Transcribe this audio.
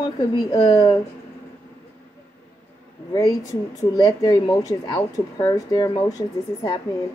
Could be ready to let their emotions out, to purge their emotions. This is happening.